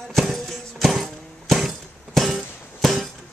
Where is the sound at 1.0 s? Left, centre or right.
Centre.